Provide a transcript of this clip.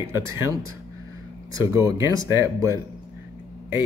Attempt to go against that, but